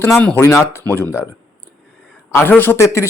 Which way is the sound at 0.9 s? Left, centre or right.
Left.